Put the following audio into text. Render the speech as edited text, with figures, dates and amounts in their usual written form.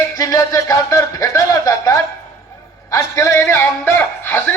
जिल्ह्याचे खासदार भेटायला जातात आणि त्याला याने आमदार हजरी.